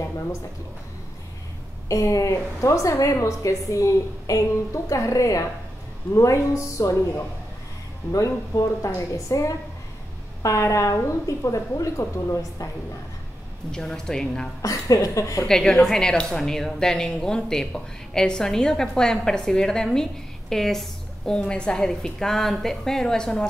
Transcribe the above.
Llamamos aquí. Todos sabemos que si en tu carrera no hay un sonido, no importa de qué sea, para un tipo de público tú no estás en nada. Yo no estoy en nada, porque yo no genero sonido de ningún tipo. El sonido que pueden percibir de mí es un mensaje edificante, pero eso no